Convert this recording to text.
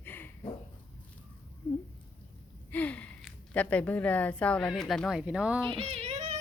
จัดไปมื้อละเช้าละนิดละหน่อยพี่น้อง